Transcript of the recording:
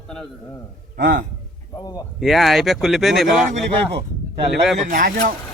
ఏ అయిపోయి కుళ్ళిపోయింది. కుళ్ళిపోయిపో. కుళ్ళిపోయి. నాశనం.